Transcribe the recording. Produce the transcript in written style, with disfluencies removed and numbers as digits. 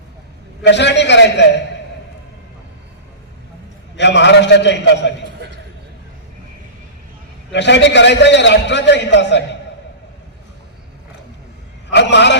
कशासाठी करायचं आहे? या महाराष्ट्राच्या हितासाठी. कशासाठी करायचं आहे? या राष्ट्राच्या हितासाठी. आज महाराष्ट्र.